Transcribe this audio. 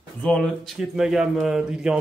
Buzoqlar ichib ketmaganmi deydigan.